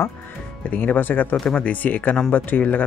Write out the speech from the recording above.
ඉතින් ඊට පස්සේ ගත්තොත් එimhe 201 number three wheel එකත්.